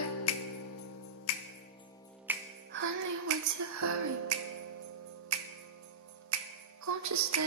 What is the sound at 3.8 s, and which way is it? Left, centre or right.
Music, right.